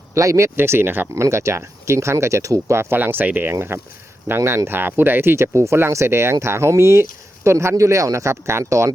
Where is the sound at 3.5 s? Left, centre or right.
Right.